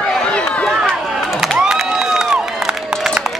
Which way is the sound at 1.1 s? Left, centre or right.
Centre.